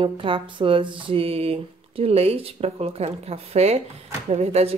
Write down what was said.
Cápsulas de leite para colocar no café. Na verdade,